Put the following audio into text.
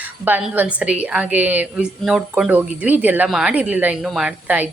ಬಂದು ಒಂದ್ಸರಿ ಹಾಗೆ ನೋಡ್ಕೊಂಡು ಹೋಗಿದ್ವಿ. ಇದೆಲ್ಲ ಮಾಡಿರಲಿಲ್ಲ, ಇನ್ನೂ ಮಾಡ್ತಾ.